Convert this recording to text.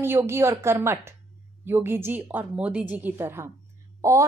योगी और कर्मठ योगी जी और मोदी जी की तरह। और।